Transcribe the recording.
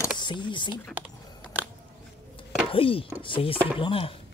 40เฮ้ย40แล้วนะ